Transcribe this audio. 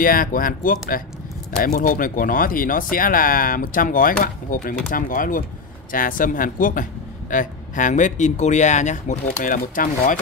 Của Hàn Quốc đây. Đấy, một hộp này của nó thì nó sẽ là 100 gói các bạn. Một hộp này 100 gói luôn. Trà sâm Hàn Quốc này. Đây, hàng made in Korea nhá. Một hộp này là 100 gói.